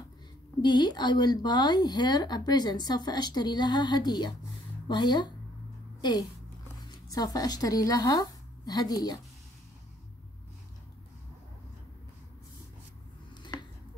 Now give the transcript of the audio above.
B. I will buy her a present. سوف أشتري لها هدية، وهي A. سوف أشتري لها هدية.